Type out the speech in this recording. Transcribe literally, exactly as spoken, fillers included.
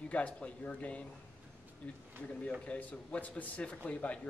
You guys play your game, you, you're gonna be okay. So what specifically about your